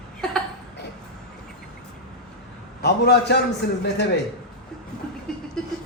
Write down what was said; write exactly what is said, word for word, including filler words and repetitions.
Hamuru açar mısınız Mete Bey?